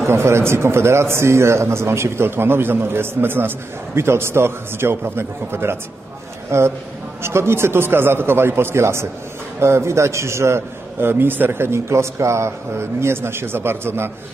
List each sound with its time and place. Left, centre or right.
0.0 s a man's voice: right